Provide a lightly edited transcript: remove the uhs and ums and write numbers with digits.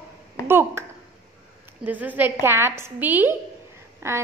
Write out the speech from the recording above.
Book. This is the caps B and